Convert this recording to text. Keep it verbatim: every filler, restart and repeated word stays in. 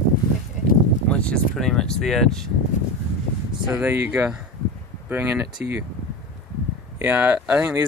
Which is pretty much the edge. So there you go, bringing it to you. Yeah, I think these.